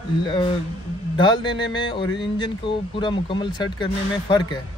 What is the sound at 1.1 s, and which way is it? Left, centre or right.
Speech, centre.